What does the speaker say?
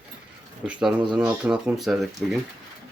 Kuşlarımızın altına kum serdik bugün.